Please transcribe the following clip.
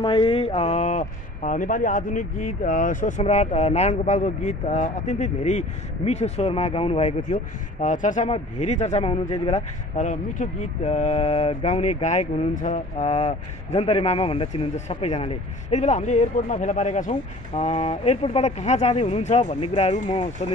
समय नेपाली आधुनिक गीत स्वर सम्राट नारायण गोपालको गीत अत्यन्तै धेरै मिठो स्वरमा गाउनुभएको थियो। चर्चामा, धेरै चर्चामा हुनुहुन्छ यति बेला र मिठो गीत गाउने गायक हुनुहुन्छ, जन्तरे मामा भनेर चिन्नुहुन्छ सबैजनाले। यति बेला हामीले एयरपोर्टमा फेला पारेका छौँ। एयरपोर्टबाट कहाँ जाँदै हुनुहुन्छ भन्ने कुराहरू म सोध्ने।